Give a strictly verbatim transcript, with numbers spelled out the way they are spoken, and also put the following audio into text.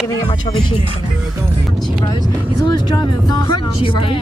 Gonna get my chubby cheeks in it. Crunchy Rose. He's always driving fast. Crunchy Rose.